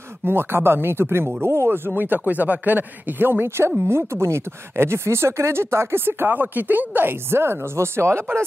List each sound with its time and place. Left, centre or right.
0.2 s speech: right
1.9 s speech: right
3.8 s speech: right